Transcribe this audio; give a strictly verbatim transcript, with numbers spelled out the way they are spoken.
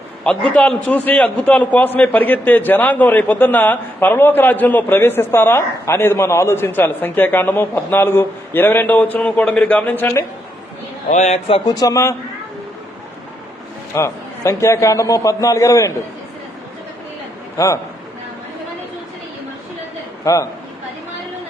అద్భుతాలను చూసి అద్భుతాల కోసమే పరిగెత్తే జనాంగం రేపొద్దున్న పరలోక రాజ్యంలో ప్రవేశిస్తారా అనేది మనం ఆలోచించాలి. సంఖ్యాకాండము పద్నాలుగు ఇరవై రెండవ వచనం కూడా మీరు గమనించండి. ఓ ఎక్సా కూర్చోమ్మా. ఆ, సంఖ్యాకాండము పద్నాలుగు ఇరవై రెండు. చేసిన సూచక క్రియలను ఆ, నా మహిమను చూచిన ఈ మనుషులందరూ ఆ. ఈ పది మారులు.